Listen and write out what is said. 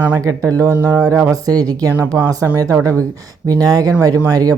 കെട്ടല്ലോ എന്ന ഒരവസ്ഥയിലിരിക്കുകയാണ്. അപ്പോൾ ആ സമയത്ത് അവിടെ വിനായകൻ വരുമായിരിക്കും.